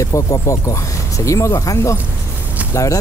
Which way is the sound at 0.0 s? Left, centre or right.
Left.